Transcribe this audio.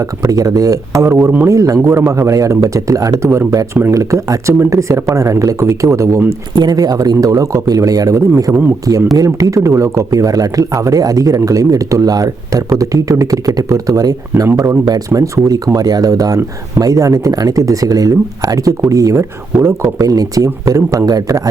எதிர்பார்க்கப்படுகிறது. அவர் ஒரு முனையில் நங்கூரமாக விளையாடும் பட்சத்தில் அடுத்து வரும் பேட்ஸ்மேன்களுக்கு அச்சமின்றி சிறப்பான ரன்களை குவிக்க உதவும். எனவே அவர் இந்த உலகக்கோப்பையில் விளையாடுவது மிகவும் முக்கியம். மேலும் T20 உலகக்கோப்பை வரலாற்றில் அவரே அதிக ரன்களையும் எடுத்துள்ளார். தற்போது T20 கிரிக்கெட்டை பொறுத்தவரை நம்பர் 1 பேட்ஸ்மேன் சூரியகுமார் யாதவ் தான். மைதானத்தின் அனைத்து திசைகளிலும் அடிக்கக்கூடிய இவர் உலகக்கோப்பையில் நிச்சயம் பெரும் பங்காற்ற.